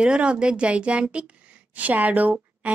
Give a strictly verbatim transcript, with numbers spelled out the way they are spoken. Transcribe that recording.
Mirror of the gigantic shadow.